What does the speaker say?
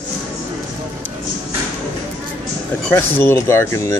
The crest is a little darker than